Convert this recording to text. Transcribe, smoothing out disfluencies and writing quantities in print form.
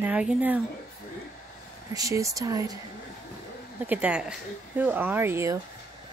Now you know. Her shoe's tied. Look at that. Who are you?